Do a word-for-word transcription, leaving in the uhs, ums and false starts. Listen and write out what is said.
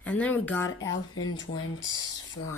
And then we got out and went flying.